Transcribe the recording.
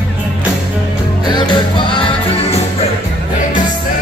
Every bond you break, every step.